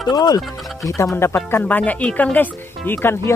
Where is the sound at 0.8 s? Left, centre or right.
Left.